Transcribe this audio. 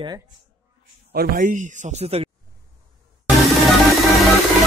है। और भाई सबसे तगड़ी।